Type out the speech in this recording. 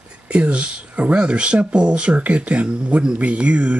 is a rather simple circuit and wouldn't be used.